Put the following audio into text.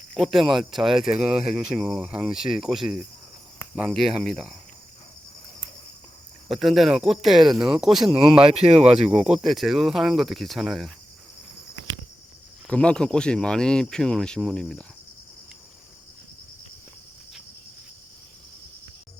꽃대만 잘 제거해 주시면 항시 꽃이 만개합니다. 어떤 데는 꽃이 너무 많이 피어가지고 꽃대 제거하는 것도 귀찮아요. 그만큼 꽃이 많이 피우는 식물입니다.